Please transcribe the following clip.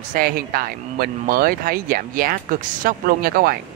Xe hiện tại mình mới thấy giảm giá cực sốc luôn nha các bạn.